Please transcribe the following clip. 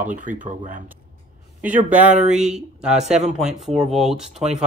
Probably pre-programmed. Here's your battery, 7.4 volts, 25.